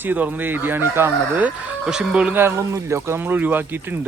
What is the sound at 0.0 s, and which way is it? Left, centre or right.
Speech, centre.